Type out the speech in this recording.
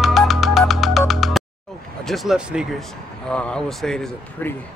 I just left Sneakers. I would say it is a pretty